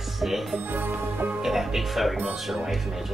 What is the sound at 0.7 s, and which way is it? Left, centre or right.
Music, right.